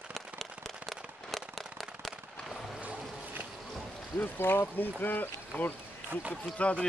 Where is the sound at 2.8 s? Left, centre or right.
Right.